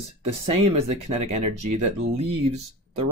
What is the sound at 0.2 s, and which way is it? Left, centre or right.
Speech, centre.